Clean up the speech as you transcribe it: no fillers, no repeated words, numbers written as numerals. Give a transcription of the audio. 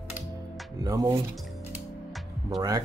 Numel,